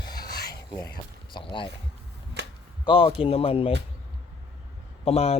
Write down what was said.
เหนื่อยครับ2 ไร่ ก็กินน้ำมันไหม ประมาณ